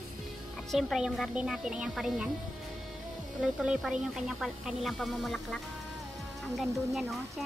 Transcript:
At syempre yung garden natin, ayan pa rin yan. Tuloy-tuloy pa rin yung kanilang pamumulaklak. Hanggang doon yan, oh.